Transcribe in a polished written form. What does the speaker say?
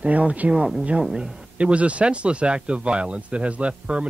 They all came up and jumped me. It was a senseless act of violence that has left permanent